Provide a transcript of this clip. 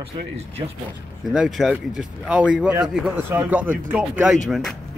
Is just bicycles. There's no choke. You just, oh, you've got the engagement.